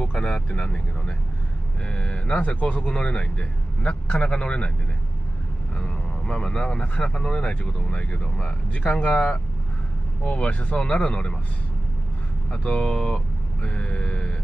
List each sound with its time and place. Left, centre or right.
0.0 s speech: centre
5.8 s speech: centre
12.4 s speech: left